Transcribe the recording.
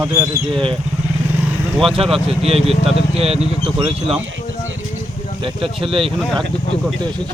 আমাদের যে ওয়াচার আছে ডিআইবির, তাদেরকে নিযুক্ত করেছিলাম। একটা ছেলে এখানে ড্রাগ বিক্রি করতে এসেছে।